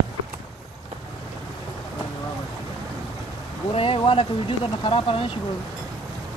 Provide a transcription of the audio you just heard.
ګوره یې والا که ویډیو درنه خرابه رانه شي. ګوره.